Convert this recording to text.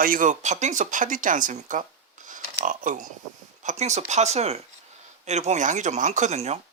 이거 팥빙수 팥 있지 않습니까? 어이구, 팥빙수 팥을 이렇게 보면 양이 좀 많거든요.